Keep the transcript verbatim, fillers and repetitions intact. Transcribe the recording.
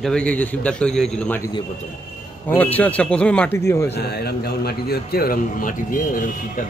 এটা হয়েছে যে শিবদার তৈরি হয়েছিল মাটি দিয়ে প্রথম। ও আচ্ছা আচ্ছা, প্রথমে মাটি দিয়ে হয়েছে। হ্যাঁ, এরকম যেমন মাটি দিয়ে হচ্ছে ওরকম মাটি দিয়ে এরকম শিবটা।